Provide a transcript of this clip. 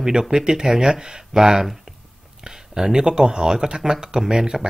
Video clip tiếp theo nhé. Và nếu có câu hỏi, có thắc mắc, có comment các bạn.